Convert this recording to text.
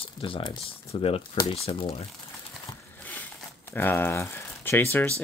designs, so they look pretty similar. Chasers.